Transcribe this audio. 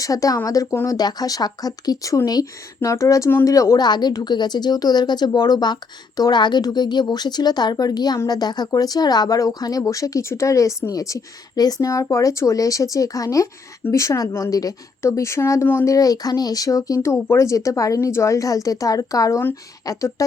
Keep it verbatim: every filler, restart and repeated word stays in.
সাথে আমাদের কোনো দেখা সাক্ষাৎ কিচ্ছু নেই। নটরাজ মন্দিরে ওরা আগে ঢুকে গেছে, যেহেতু ওদের কাছে বড় বাঁক, তো ওরা আগে ঢুকে গিয়ে বসেছিল। তারপর গিয়ে আমরা দেখা করেছি আর আবার ওখানে বসে কিছুটা রেস্ট নিয়েছি। রেস্ট নেওয়ার পরে চলে এসেছি এখানে বিশ্বনাথ মন্দিরে। তো বিশ্বনাথ মন্দিরে এখানে এসেও কিন্তু উপরে যেতে পারিনি জল ঢালতে, তার কারণ এতটা।